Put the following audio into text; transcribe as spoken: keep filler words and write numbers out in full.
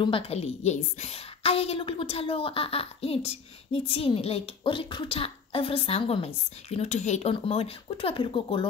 Khali, yes. Ayekele ukulutha lokho, nithi nithini, like urecruiter every sangomas, you know, to hate on uMaweni. Kuthiwa phela ugogo lo.